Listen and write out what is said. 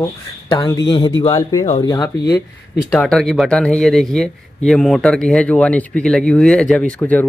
टांग दिए हैं दीवार पे। और यहाँ पे ये स्टार्टर की बटन है, ये देखिए ये मोटर की है जो 1 HP की लगी हुई है। जब इसको